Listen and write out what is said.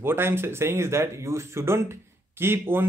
What I'm saying is that you shouldn't keep on